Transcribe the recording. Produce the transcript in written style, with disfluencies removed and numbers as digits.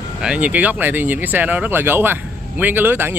Đấy, nhìn cái góc này thì nhìn cái xe nó rất là gấu ha. Nguyên cái lưới tản nhiệt.